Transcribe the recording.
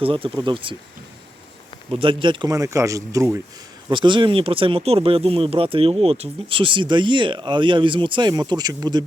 Сказати продавці. Бо дядько мене каже, другий: "Розкажи мені про цей мотор, бо я думаю брати його. От в сусіда є, а я візьму цей, моторчик буде.